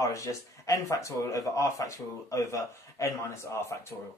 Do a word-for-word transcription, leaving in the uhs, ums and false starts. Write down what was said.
is just n factorial over r factorial over n minus r factorial.